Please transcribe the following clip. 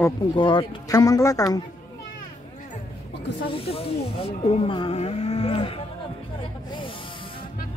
Oh God, thang manglak ang. O ma.